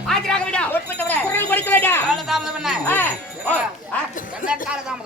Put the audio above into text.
ஆஜராக வேண்டாம். குரல் கொடுக்க வேண்டாம். காலதாமதம் என்ன? ஆ, ஓ, ஆ. என்ன காலதாமதம்?